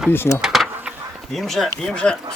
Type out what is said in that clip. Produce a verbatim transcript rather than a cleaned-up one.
Пісня. Їм же, їм же.